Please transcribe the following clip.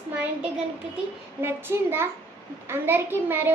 మా ఇంటి గణపతి నచ్చిందా అందరికీ? మరి.